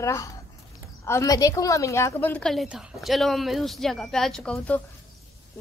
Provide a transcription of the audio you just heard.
अब मैं देखूंगा, मैं आंख बंद कर लेता हूँ। चलो मैं उस जगह पे आ चुका हूँ तो।